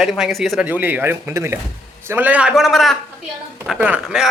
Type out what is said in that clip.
എല്ലാവരും ഭയങ്കര സീരിയസ് ആയിട്ട് ജോലി ചെയ്യും, ആരും മിണ്ടുന്നില്ല. നമ്മളെല്ലാവരും ഹാപ്പി ഓണം പറ. ഹാപ്പി ഓണം. അമ്മ.